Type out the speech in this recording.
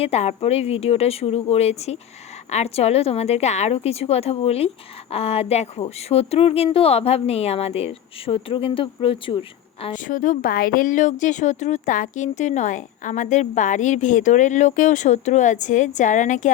তারপরে ভিডিওটা শুরু করেছি। আর চলো তোমাদেরকে আরও কিছু কথা বলি। দেখো, শত্রুর কিন্তু অভাব নেই আমাদের, শত্রু কিন্তু প্রচুর। আর শুধু বাইরের লোক যে শত্রু তা কিন্তু নয়, আমাদের বাড়ির ভেতরের লোকেও শত্রু আছে, যারা নাকি।